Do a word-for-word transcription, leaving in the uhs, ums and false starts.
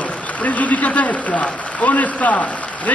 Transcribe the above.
Spregiudicatezza, onestà.